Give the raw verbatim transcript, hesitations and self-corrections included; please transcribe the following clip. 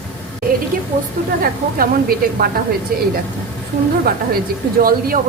এদিকে পোস্তটা দেখো কেমন বেটে বাটা হয়েছে, এই দেখো সুন্দর বাটা হয়েছে। একটু জল দিয়ে।